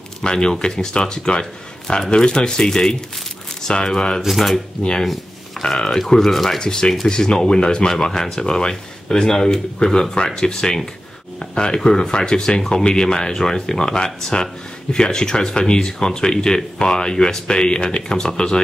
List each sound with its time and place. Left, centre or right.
0.2 s speech: centre
4.2 s speech: centre
4.8 s speech: left